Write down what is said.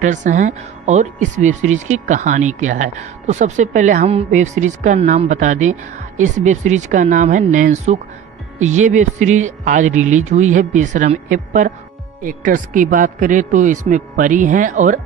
Actors हैं और इस वेब सीरीज़ की कहानी क्या है। तो सबसे पहले हम वेब सीरीज़ का नाम बता दें। इस वेब सीरीज़ का नाम है नैनसुख। ये वेब सीरीज़ आज रिलीज हुई है बेशरम ऐप पर। एक्टर्स की बात करें तो इसमें परी हैं और